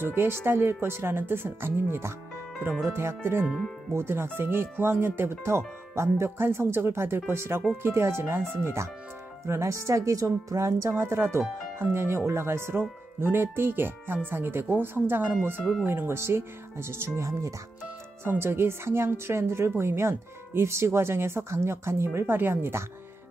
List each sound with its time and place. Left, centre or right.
0.0 s speech: right
9.5 s speech: right
18.2 s speech: right